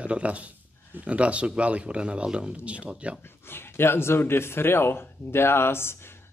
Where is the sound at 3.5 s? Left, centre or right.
Left.